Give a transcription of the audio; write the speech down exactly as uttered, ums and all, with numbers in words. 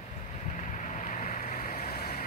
(no speech)